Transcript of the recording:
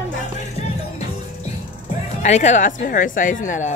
Anika asked me her size not.